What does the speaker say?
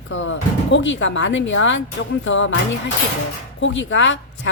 고기가 많으면 조금 더 많이 하시고 고기가